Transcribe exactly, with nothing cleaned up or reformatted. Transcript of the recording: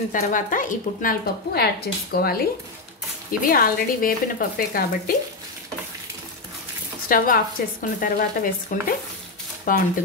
తర్వాత ఈ పుట్నాల పప్పు యాడ్ చేసుకోవాలి. ఇవి ఆల్రెడీ వేపిన పప్పే కాబట్టి స్టవ్ ఆఫ్ చేసుకున్న తర్వాత వేసుకుంటే బాగుంటుంది.